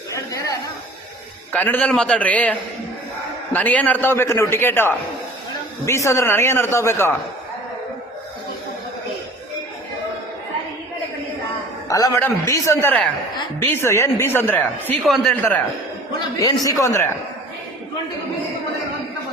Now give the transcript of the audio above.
ಕನ್ನಡದಲ್ಲಿ ಮಾತಾಡ್ರಿ. ನನಗೇನ್ ಅರ್ಥ ಆಗ್ಬೇಕು? ನೀವು ಟಿಕೆಟ್ ಬೀಸ್ ಅಂದ್ರೆ ನನಗೇನ್ ಅರ್ಥ ಆಗ್ಬೇಕು? ಅಲ್ಲ ಮೇಡಮ್, ಬೀಸ್ ಅಂತಾರೆ. ಬೀಸ್ ಏನ್? ಬೀಸ್ ಅಂದ್ರೆ ಸೀಕೋ ಅಂತ ಹೇಳ್ತಾರೆ. ಏನ್ ಸೀಕೋ ಅಂದ್ರೆ?